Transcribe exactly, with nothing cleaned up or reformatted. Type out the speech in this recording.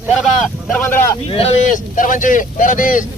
तेरा दहा, तेरा पंधरा, तेरा वीस, तेरा पंचवीस, तेरा तीस.